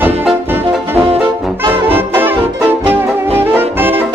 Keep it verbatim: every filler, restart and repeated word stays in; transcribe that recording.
(no speech)